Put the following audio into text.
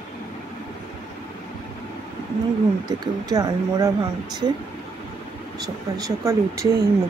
ঘুম থেকে উঠে আলমোড়া ভাঙছে। সকাল সকাল উঠে এই।